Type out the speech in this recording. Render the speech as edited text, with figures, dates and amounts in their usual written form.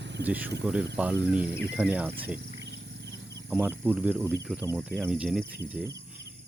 যে শূকরের পাল নিয়ে এখানে আছে, আমার পূর্বের অভিজ্ঞতা মতে আমি জেনেছি যে।